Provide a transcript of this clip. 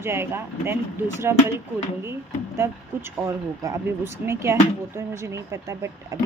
जाएगा, then दूसरा bulb खोलूँगी तब कुछ और होगा। अभी उसमें क्या है वो तो मुझे नहीं पता, बट अभी।